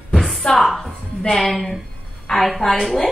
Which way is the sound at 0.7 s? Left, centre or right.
Centre.